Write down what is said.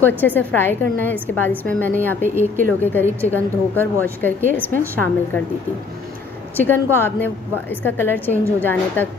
को अच्छे से फ्राई करना है। इसके बाद इसमें मैंने यहाँ पे 1 किलो के करीब चिकन धोकर वॉश करके इसमें शामिल कर दी थी। चिकन को आपने इसका कलर चेंज हो जाने तक।